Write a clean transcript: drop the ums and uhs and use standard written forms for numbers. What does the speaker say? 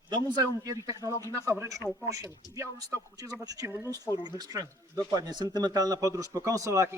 Do Muzeum Gier i Technologii na Fabryczną 8 w Białymstoku, gdzie zobaczycie mnóstwo różnych sprzętów. Dokładnie, sentymentalna podróż po konsolach.